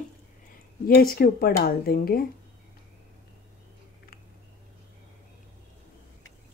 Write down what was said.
ये इसके ऊपर डाल देंगे।